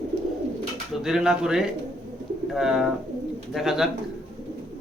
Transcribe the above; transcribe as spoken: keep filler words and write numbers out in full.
তো দেরি না করে দেখা যাক।